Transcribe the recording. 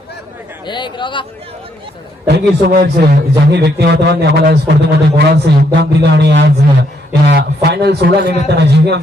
Thank you so much. ज्याही व्यक्तिमत्वांनी आम्हाला या स्पर्धेमध्ये मोलाचं योगदान दिलं आणि आज या फायनल सोहळ्या निमित्तानं जेही.